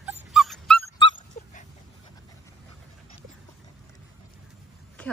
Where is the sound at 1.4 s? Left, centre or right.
Left.